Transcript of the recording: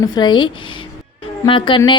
Fry. మా కన్నయ్య.